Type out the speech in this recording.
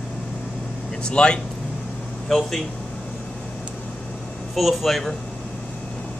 It's light, healthy, full of flavor.